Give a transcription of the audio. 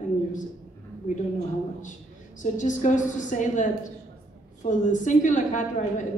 And use it. We don't know how much. So it just goes to say that for the singular car driver, it